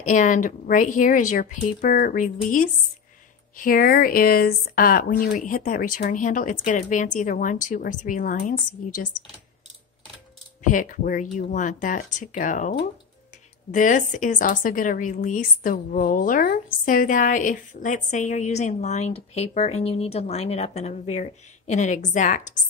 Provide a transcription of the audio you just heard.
And right here is your paper release. Here is, when you hit that return handle, it's going to advance either 1, 2, or 3 lines. So you just pick where you want that to go. This is also going to release the roller so that if, let's say you're using lined paper and you need to line it up in an exact